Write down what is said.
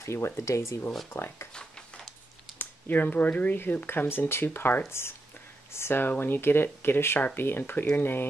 You what the daisy will look like. Your embroidery hoop comes in two parts, so when you get it, get a Sharpie and put your name.